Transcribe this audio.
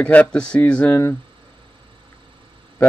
Heptaseason.